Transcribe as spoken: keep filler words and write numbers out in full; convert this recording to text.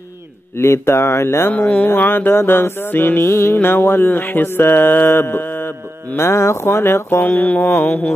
لتعلموا عدد السنين والحساب. ما خلق الله.